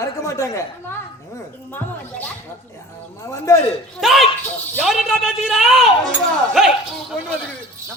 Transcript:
மறக்க மாட்டாங்க. எங்க மாமா வந்தாரா? ஆமா, வந்தாரு. டேய், யாருடா பேசுகிறா? டேய், உன் பொண்ணு வந்துக்குது.